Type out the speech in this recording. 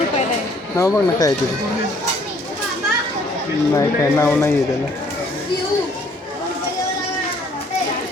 नाव बघ ना काय आहे तिथं. नाही, काय नाव नाही आहे त्याला.